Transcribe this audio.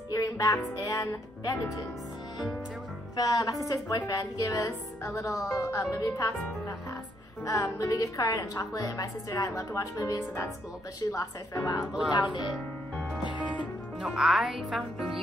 Earring backs and bandages. From my sister's boyfriend, he gave us a little movie pass, not pass, movie gift card and chocolate, and my sister and I love to watch movies, so that's cool. But she lost hers for a while, but we found it. No, I found you.